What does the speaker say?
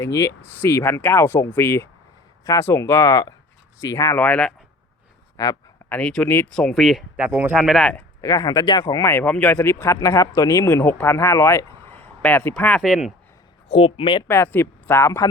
อย่างนี้ 4,900ส่งฟรี ค่าส่งก็400-500แล้ว ครับ อันนี้ชุดนี้ส่งฟรีจัดโปรโมชั่นไม่ได้ แล้วก็หางตัดหญ้าของใหม่พร้อมยอยสลิปคัตนะครับ ตัวนี้ 16,500 85 เซน ขุบเมตร80 3,000